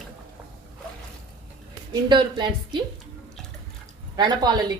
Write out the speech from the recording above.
Indoor ప్లాంట్స్కి రణపాల.